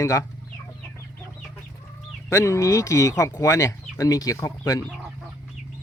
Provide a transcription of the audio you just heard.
ก่อ เปิ้นมีกี่ครอบครัวเนี่ย เปิ้นมีกี่ครอบ เปิ้น